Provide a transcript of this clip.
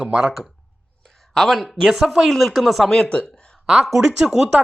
മറക്കും. അവൻ SFIയിൽ നിൽക്കുന്ന സമയത്ത് ആ കുടിച്ച്.